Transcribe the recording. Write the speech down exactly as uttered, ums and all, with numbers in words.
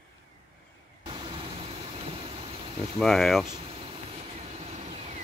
That's my house.